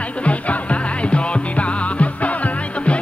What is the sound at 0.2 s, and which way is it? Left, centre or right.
Music, left.